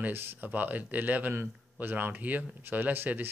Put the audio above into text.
It's about 11 was around here. So let's say this